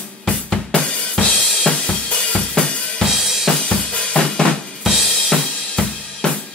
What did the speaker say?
(no speech)